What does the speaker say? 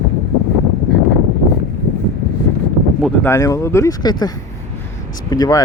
Буде далі велодоріжка йти. Сподіваюся.